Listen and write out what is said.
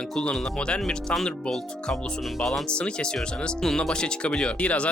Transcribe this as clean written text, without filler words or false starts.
Kullanılan modern bir Thunderbolt kablosunun bağlantısını kesiyorsanız bununla başa çıkabiliyor. Zira.